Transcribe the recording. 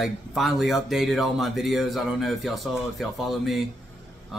I finally updated all my videos. I don't know if y'all saw, if y'all follow me.